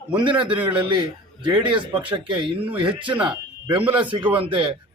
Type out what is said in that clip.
ಮುಂದಿನ ದಿನಗಳಲ್ಲಿ ಜೆಡಿಎಸ್ ಪಕ್ಷಕ್ಕೆ ಇನ್ನೂ ಹೆಚ್ಚಿನ ಬೆಂಬಲ ಸಿಗುವಂತೆ.